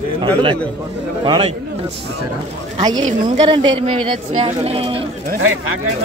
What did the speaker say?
അയ്യോ, നിങ്ങ രണ്ടുപേരുമേ വിട.